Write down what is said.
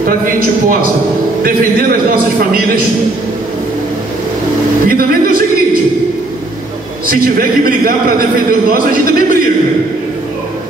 Para que a gente possa defender as nossas famílias. Porque também tem o seguinte: se tiver que brigar para defender os nossos, a gente também briga.